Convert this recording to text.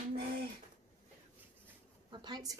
In there. My paints are